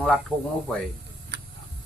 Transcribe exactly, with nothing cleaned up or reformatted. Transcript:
ลัดทงลงไป